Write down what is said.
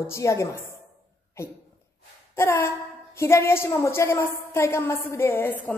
持ち上げます。はい。たら、左足も持ち上げます。体幹まっすぐです。こん